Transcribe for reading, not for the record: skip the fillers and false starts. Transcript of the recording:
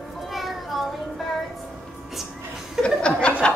Four calling birds.